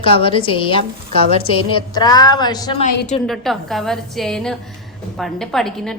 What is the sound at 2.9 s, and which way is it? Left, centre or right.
Speech, left.